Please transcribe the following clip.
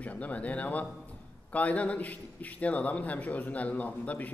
Də mən. Yəni amma qayda ilə işləyən adamın həmişə özünün əlinin altında bir şey.